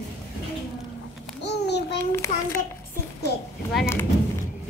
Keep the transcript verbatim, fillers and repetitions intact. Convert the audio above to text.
Ini paling cantik sikit. Mana?